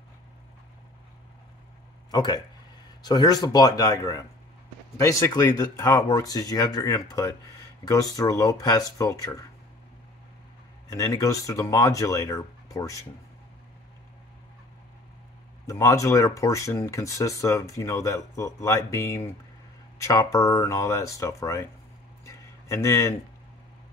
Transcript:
Okay, so here's the block diagram. Basically, how it works is you have your input. It goes through a low pass filter, and then it goes through the modulator portion. The modulator portion consists of, you know, that light beam chopper and all that stuff, right? And then